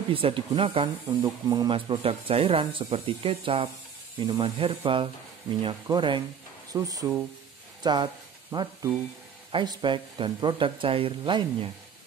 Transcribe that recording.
Bisa digunakan untuk mengemas produk cairan seperti kecap, minuman herbal, minyak goreng, susu, cat, madu, ice pack, dan produk cair lainnya.